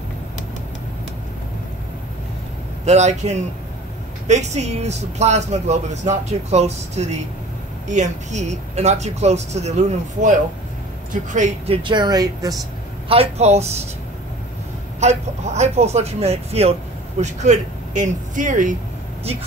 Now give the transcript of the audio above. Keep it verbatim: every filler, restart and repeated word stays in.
That I can basically use the plasma globe if it's not too close to the E M P and not too close to the aluminum foil to create, to generate this high pulse, high, high pulse electromagnetic field, which could, in theory, decrease.